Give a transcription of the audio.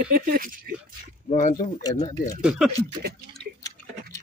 Bang Antum enak dia.